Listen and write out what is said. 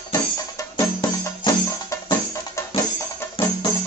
(no speech)